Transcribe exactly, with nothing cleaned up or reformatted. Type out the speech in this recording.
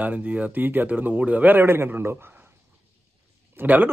ദാനം ചെയ്യുക, തീക്കകത്ത് കിടന്ന് ഓടുക, വേറെ എവിടെയെങ്കിലും കണ്ടിട്ടുണ്ടോ? ഡെവലപ്ഡ്.